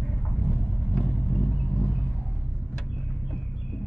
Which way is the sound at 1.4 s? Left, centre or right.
Left.